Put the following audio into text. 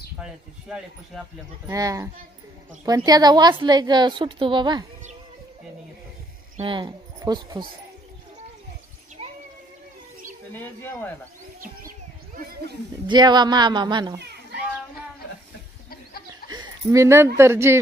फळ्याचे शाळेपाशी आपल्या होत. हा, पण त्याचा वास लय सुटतो बाबा. त्याने येतो. हा, फुसफुस. त्याने जेवायला. जेवा मामा म्हणा, मी नंतर जे.